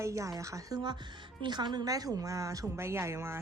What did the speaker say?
ใหญ่อะค่ะ ซึ่งว่ามีครั้งหนึ่งได้ถุงมาถุงใบใหญ่มา